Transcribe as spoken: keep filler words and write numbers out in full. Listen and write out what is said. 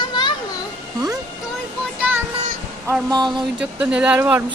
Var mı? Hı? Armağan Oyuncak'ta neler varmış.